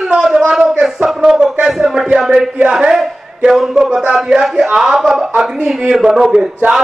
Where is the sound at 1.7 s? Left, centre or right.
Centre.